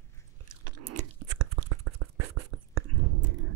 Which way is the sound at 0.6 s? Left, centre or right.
Right.